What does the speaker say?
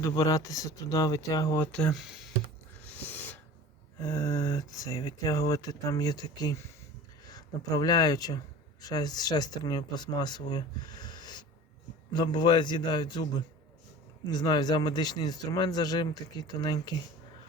Добиратися туди, витягувати. Витягувати, там є такий направляюча з шестернею пластмасовою. Ну, буває, з'їдають зуби. Не знаю, взяв медичний інструмент, зажим такий тоненький.